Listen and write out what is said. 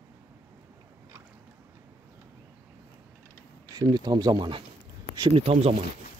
Şimdi tam zamanı. Şimdi tam zamanı.